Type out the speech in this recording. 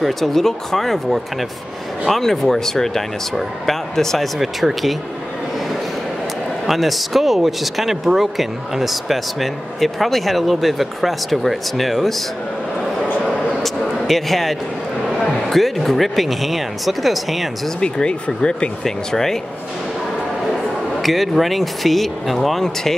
It's a little carnivore, kind of omnivore sort of dinosaur, about the size of a turkey. On the skull, which is kind of broken on the specimen, it probably had a little bit of a crest over its nose. It had good gripping hands. Look at those hands. This would be great for gripping things, right? Good running feet and a long tail.